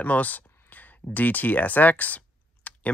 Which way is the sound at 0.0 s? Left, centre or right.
Left.